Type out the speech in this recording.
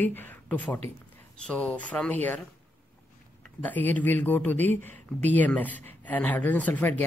240. So from here the air will go to the BMS and hydrogen sulfide.